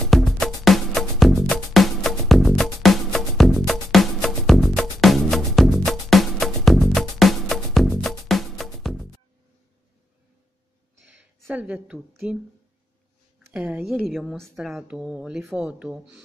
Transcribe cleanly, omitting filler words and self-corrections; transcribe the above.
Salve a tutti, ieri vi ho mostrato le foto.